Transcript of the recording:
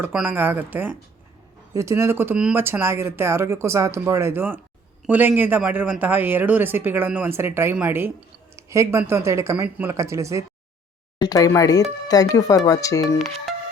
ಹೊಡ್ಕೊಂಡಂಗೆ ಆಗುತ್ತೆ. ಇದು ತಿನ್ನೋದಕ್ಕೂ ತುಂಬ ಚೆನ್ನಾಗಿರುತ್ತೆ, ಆರೋಗ್ಯಕ್ಕೂ ಸಹ ತುಂಬ ಒಳ್ಳೆಯದು. ಮೂಲಂಗಿಯಿಂದ ಮಾಡಿರುವಂತಹ ಈ ಎರಡೂ ರೆಸಿಪಿಗಳನ್ನು ಒಂದ್ಸರಿ ಟ್ರೈ ಮಾಡಿ, ಹೇಗೆ ಬಂತು ಅಂತ ಹೇಳಿ ಕಮೆಂಟ್ ಮೂಲಕ ತಿಳಿಸಿ. ಟ್ರೈ ಮಾಡಿ. Thank you for watching.